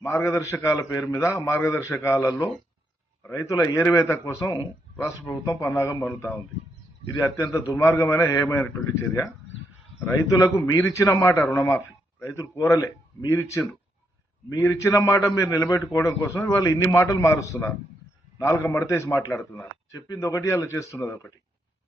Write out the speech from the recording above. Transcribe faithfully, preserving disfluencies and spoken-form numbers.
మార్గదర్శకాల పేరు మీద ఆ మార్గదర్శకాలలో రైతుల ఏరివేత కోసం రాష్ట్ర ప్రభుత్వం పన్నాగం పన్నుతా ఉంది. ఇది అత్యంత దుర్మార్గమైన హేయమైనటువంటి చర్య. రైతులకు మీరిచ్చిన మాట రుణమాఫీ రైతులు కోరలే, మీరిచ్చిండ్రు. మీరిచ్చిన మాట మీరు నిలబెట్టుకోవడం కోసం వాళ్ళు ఇన్ని మాటలు మారుస్తున్నారు, నాలుక మడతేసి మాట్లాడుతున్నారు. చెప్పింది ఒకటి, వాళ్ళు చేస్తున్నది ఒకటి.